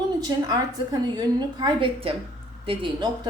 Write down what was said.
Bunun için artık hani yönünü kaybettim dediği nokta.